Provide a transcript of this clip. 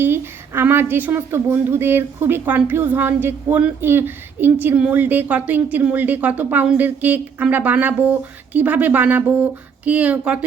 আমার যে সমস্ত বন্ধুদের খুবই কনফিউজ হন যে কোন ইঞ্চির মোল্ডে, কত ইঞ্চির মোল্ডে কত পাউন্ডের কেক আমরা বানাবো, কিভাবে বানাবো, কি কত।